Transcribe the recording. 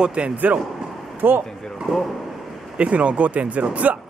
5.0と F の5.0ツアー。